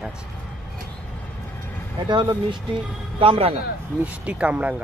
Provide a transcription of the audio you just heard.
আচ্ছা, এটা হলো মিষ্টি কামরাঙা। মিষ্টি কামরাঙ্গা।